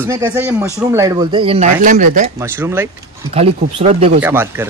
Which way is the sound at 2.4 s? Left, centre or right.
Centre.